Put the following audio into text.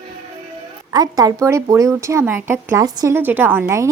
আর তারপরে পড়ে উঠে আমার একটা ক্লাস ছিল, যেটা অনলাইনে।